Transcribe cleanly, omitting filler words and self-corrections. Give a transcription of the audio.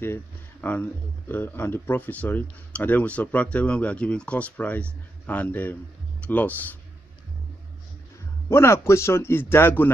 Here and the profit, sorry, and then we subtracted when we are giving cost price and loss. When our question is diagonal.